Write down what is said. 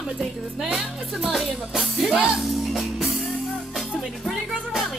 I'm a dangerous man with some money in my pocket. Keep up. Too many pretty girls around me.